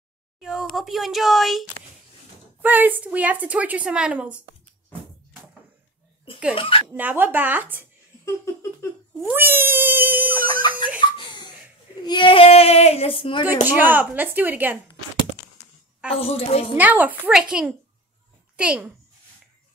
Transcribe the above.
Yo, hope you enjoy. First, we have to torture some animals. Good. Now a bat. Whee! Yay! Let's murder Good job. Let's do it again. I'll hold it. Now a freaking thing.